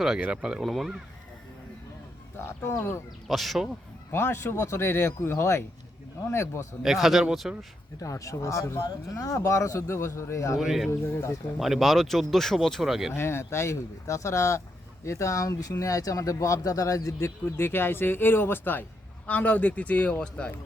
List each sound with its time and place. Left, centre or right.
0.2 s speech: centre
0.6 s speech: centre
2.5 s speech: left
3.2 s speech: centre
4.1 s speech: left
6.8 s speech: centre
8.0 s speech: left
10.6 s speech: centre
11.0 s speech: left
11.6 s speech: centre
13.1 s a man's voice: left; by 20.5 s centre